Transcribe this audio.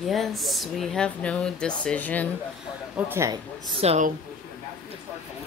Yes, we have no decision. Okay, so.